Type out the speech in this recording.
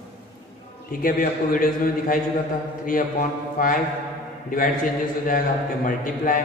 ठीक है, अभी आपको वीडियोस में दिखाई चुका था। 3/5 डिवाइड चेंजेस हो जाएगा आपके मल्टीप्लाई।